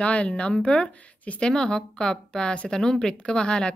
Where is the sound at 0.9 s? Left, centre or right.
Left.